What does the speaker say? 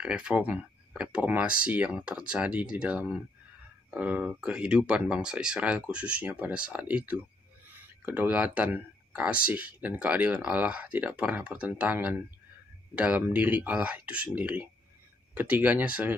Reformasi yang terjadi di dalam kehidupan bangsa Israel khususnya pada saat itu. Kedaulatan, kasih, dan keadilan Allah tidak pernah bertentangan dalam diri Allah itu sendiri. Ketiganya